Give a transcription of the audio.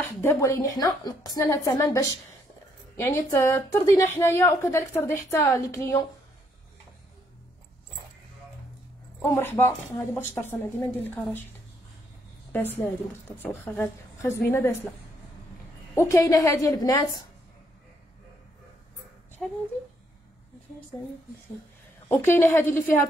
الذهب، ولكن حنا نقصنا لها الثمن باش يعني ترضينا حنايا وكذلك ترضي حتى les clients. ومرحبا. هذه باش طرسه ما عندي ما ندير لك رشيد، باسله هذه باش طرسه، واخا زوينة باسله. وكاينه هذه البنات، شحال هذه؟ 2750. وكاينه هذه اللي فيها.